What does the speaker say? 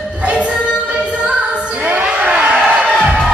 Lights are up exhausted.